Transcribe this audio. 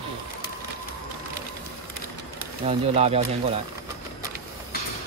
然后你就拉标签过来。